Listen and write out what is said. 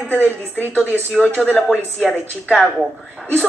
Del Distrito 18 de la Policía de Chicago. Hizo